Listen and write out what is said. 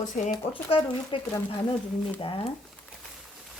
곳에 고춧가루 600g 다 넣어줍니다.